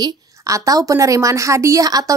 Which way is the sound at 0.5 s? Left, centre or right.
Right.